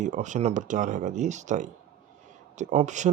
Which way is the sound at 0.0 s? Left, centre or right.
Right.